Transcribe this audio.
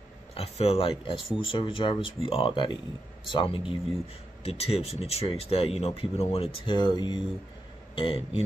I feel like as food service drivers, we all gotta eat. So I'm gonna give you the tips and the tricks that, you know, people don't want to tell you. And, you